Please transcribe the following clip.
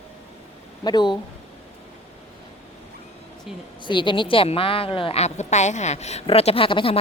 มาดู สีตัวนี้แจ่มมากเลยอ่ะขึ้นไปค่ะ เราจะพากันไปทำ